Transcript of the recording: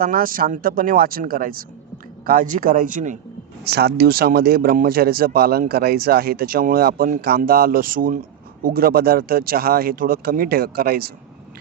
शांतपणे वाचन करायचं, काळजी करायची नाही. 7 दिवसामध्ये ब्रह्मचर्याचं पालन करायचं आहे. त्याच्यामुळे आपण कांदा, लसूण, उग्र पदार्थ, चहा हे थोडं कमी करायचं.